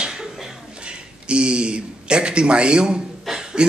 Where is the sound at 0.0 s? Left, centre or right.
Centre.